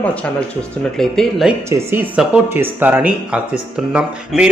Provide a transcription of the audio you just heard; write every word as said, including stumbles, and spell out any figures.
మా ఛానల్ చూస్తున్నట్లయితే లైక్ చేసి సపోర్ట్ చేస్తారని ఆశిస్తున్నాం. మీరు.